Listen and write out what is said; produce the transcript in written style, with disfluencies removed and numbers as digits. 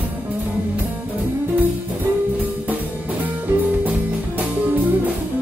(no speech)